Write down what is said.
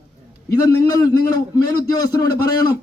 ഇത് നിങ്ങൾ നിങ്ങളുടെ മേലുദ്യോഗസ്ഥരോട് പറയണം.